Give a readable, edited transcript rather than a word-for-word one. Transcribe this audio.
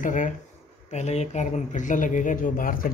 है, पहले ये कार्बन फिल्टर लगेगा जो बाहर से।